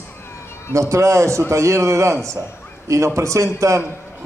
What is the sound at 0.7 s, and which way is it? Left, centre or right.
Speech, right.